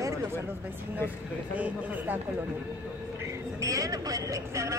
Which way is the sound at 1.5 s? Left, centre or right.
Right.